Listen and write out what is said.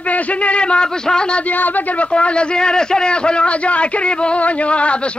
Pêşinê ma pişxana Diyarbekir bi qol zêr serê xwe li aca kirîbûn.